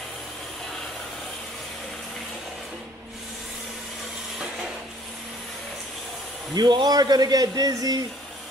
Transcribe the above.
You are gonna get dizzy.